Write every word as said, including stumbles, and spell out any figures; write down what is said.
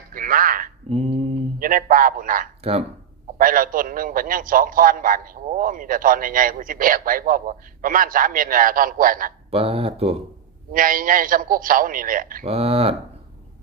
ขึ้นมา อืม อยู่ในป่าพุ่นน่ะ ครับ เอาไปแล้วต้นหนึงเป็นยังสองท่อนบาดนี่โอ้มีแต่ท่อนใหญ่ๆกูสิแบกไว้บ่บ่ประมาณสามเมตรน่ะท่อนกล้วยน่ะ ปาดตัว ใหญ่ใหญ่ซ้ำกุกเสานี่แหละ ปาด